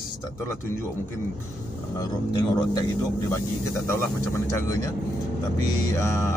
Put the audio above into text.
Tak tahulah tunjuk, mungkin tengok road tax hidup dia bagi ke, tak tahulah macam mana caranya. Tapi.